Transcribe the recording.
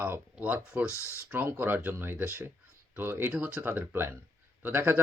Workforce strong করার জন্য এই দেশে। তো এটা হচ্ছে তাদের প্ল্যান। তো দেখা যাক।